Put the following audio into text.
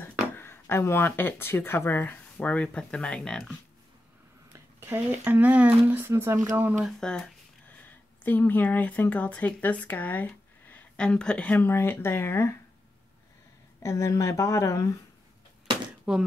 I want it to cover where we put the magnet. Okay, and then since I'm going with the theme here, I think I'll take this guy and put him right there. And then my bottom will